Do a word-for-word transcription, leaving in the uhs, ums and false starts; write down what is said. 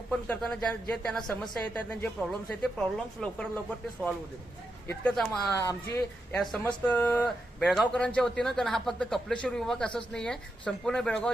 Open करताना ज्या जे त्यांना समस्या येत आहेत आणि जे प्रॉब्लेम्स आहेत, ते प्रॉब्लेम्स लवकरात लवकर ते सॉल्व्ह होते. इतकंच आम आमची या समस्त बेळगावकरांच्या वतीनं, कारण हा फक्त कपलेश्वर विभाग असंच नाही आहे, संपूर्ण बेळगाव.